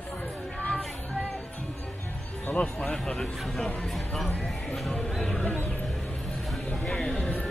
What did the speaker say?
خلصنا هاي طريق.